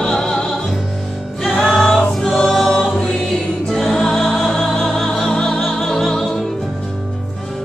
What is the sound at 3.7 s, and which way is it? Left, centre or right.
Music, centre.